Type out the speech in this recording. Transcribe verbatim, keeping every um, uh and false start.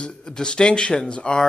Distinctions are